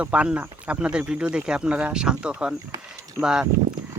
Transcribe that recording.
পান না, আপনাদের ভিডিও দেখে আপনারা শান্ত হন বা।